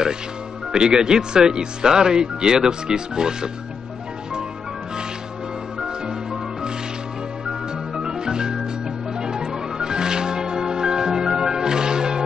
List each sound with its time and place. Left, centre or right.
0.7 s speech: right
7.4 s music: right